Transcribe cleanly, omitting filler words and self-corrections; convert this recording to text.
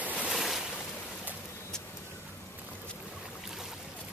(no speech)